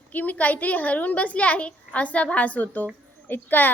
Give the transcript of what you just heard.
की मी काहीतरी हरवून बसले आहे असा भास होतो. इतका.